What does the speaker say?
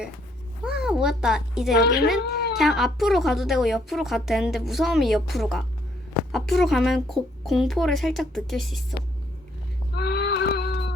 와, 모였다. 이제 여기는 그냥 앞으로 가도 되고 옆으로 가도 되는데 무서우면 옆으로 가. 앞으로 가면 공포를 살짝 느낄 수 있어.